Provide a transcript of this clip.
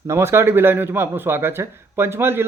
નમસ્કાર, dB live ન્યૂઝમાં આપનું સ્વાગત છે. પંચમહાલ જિલ્લા.